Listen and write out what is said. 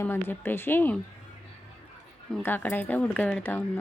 అని చెప్పేసి ఇంకా అక్కడైతే ఉడకబెడతా ఉన్నా.